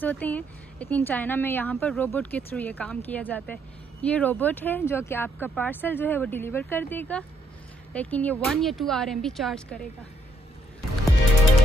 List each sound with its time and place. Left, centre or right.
0.0 s speech: centre